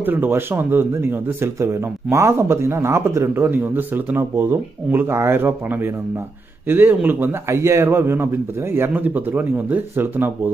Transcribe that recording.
2 வருஷம் வந்து நீங்கள் வந்து செலுத்த வேணும். மாதம் பார்த்தீங்கன்னா 42 ரூபா நீங்கள் வந்து செலுத்தினா போதும், உங்களுக்கு 1000 ரூபா பணம் வேணும்னா. இதே உங்களுக்கு வந்து 5000 ரூபா வேணும் அப்படின்னு பார்த்தீங்கன்னா 210 ரூபா நீங்கள் வந்து செலுத்தினா போதும்.